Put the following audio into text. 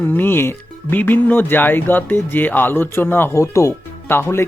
নিয়ে বিভিন্ন জায়গাতে যে আলোচনা হতো, তাহলে।